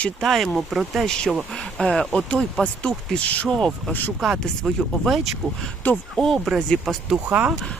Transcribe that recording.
Читаємо про те, що отой пастух пішов шукати свою овечку, то в образі пастуха.